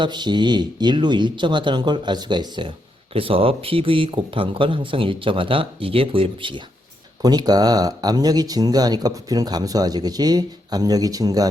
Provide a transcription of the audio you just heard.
값이 1로 일정하다는 걸 알 수가 있어요. 그래서 PV 곱한 건 항상 일정하다. 이게 보일 법칙이야. 보니까 압력이 증가하니까 부피는 감소하지, 그지? 압력이 증가하면.